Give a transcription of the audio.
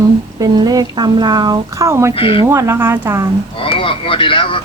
เป็นเลขตำราวเข้ามากี่งวดแล้วคะอาจารย์ อ๋องวดที่แล้วก็